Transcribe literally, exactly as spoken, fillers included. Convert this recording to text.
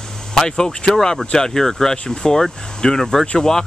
Hi folks, Joe Roberts out here at Gresham Ford doing a virtual walk.